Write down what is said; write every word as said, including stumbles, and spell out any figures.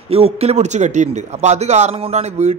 ഈ ഹുക്കിൽ പിടിച്ച് കെട്ടിയിട്ടുണ്ട്. അപ്പോൾ അത് കാരണം കൊണ്ടാണ് വീട്ടിൽ.